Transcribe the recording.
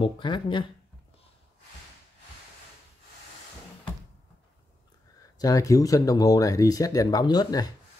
Mục khác nhé. Tra cứu chân đồng hồ này, reset đèn báo nhớt này.